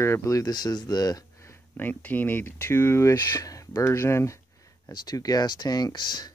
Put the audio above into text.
I believe this is the 1982-ish version. Has two gas tanks.